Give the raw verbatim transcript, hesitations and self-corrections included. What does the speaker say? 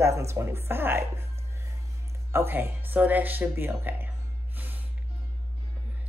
thousand twenty-five. Okay, so that should be okay.